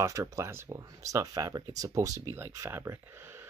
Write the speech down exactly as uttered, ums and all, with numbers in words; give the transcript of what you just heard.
Softer plastic. Well, it's not fabric. It's supposed to be like fabric.